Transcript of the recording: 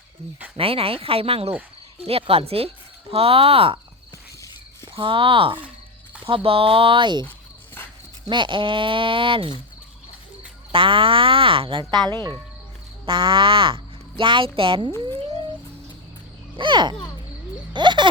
ไหนไหนใครมั่งลูก เรียกก่อนสิ พ่อ พ่อ พ่อบอย แม่แอน ตาหลังตาเล่ ตา ยายแตน เออ